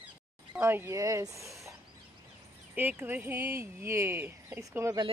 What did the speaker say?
हाँ यस, एक रही ये, इसको मैं पहले।